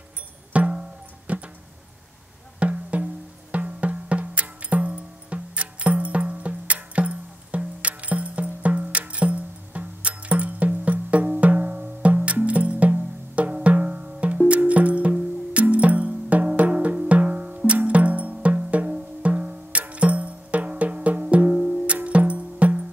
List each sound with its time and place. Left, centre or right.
0.5 s music: right
2.6 s music: right
21.9 s music: right